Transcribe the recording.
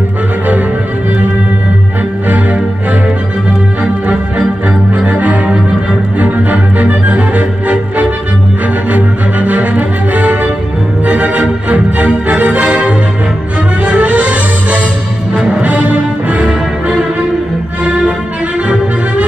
(no speech)